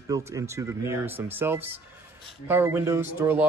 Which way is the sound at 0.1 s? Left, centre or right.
Centre.